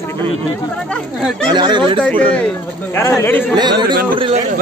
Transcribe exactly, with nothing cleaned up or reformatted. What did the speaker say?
ಅಲ್ಲಿ ಯಾರೇ ಲೇಡೀಸ್.